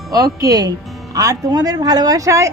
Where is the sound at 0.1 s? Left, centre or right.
Right.